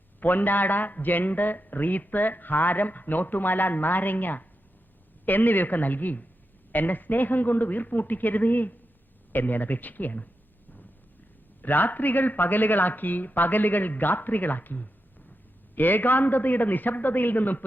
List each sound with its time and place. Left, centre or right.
0.2 s a man's voice: left
11.6 s a man's voice: left